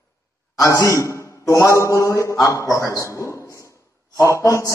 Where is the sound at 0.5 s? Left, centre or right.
Left.